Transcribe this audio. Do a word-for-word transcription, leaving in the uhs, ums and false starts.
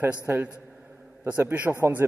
Festhält, dass der Bischof von